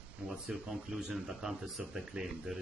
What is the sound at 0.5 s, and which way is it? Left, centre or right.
Speech, centre.